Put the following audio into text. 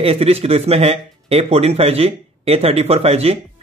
A series की, तो इसमें है A14 5G, A34 5G,